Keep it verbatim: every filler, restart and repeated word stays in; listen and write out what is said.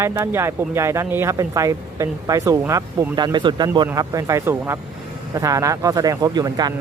ด้านใหญ่ปุ่มใหญ่ด้านนี้ครับเป็นไฟเป็นไฟสูงครับ ปุ่มดันไปสุดด้านบนครับ เป็นไฟสูงครับ สถานะก็แสดงครบอยู่เหมือนกัน